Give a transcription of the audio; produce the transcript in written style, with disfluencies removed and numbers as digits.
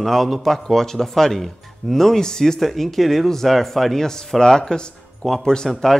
No pacote da farinha. Não insista em querer usar farinhas fracas com a porcentagem